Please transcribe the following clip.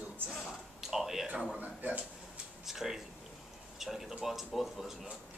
At the same time. Oh yeah. Kind of what I meant. Yeah. It's crazy. Trying to get the ball to both of us, you know.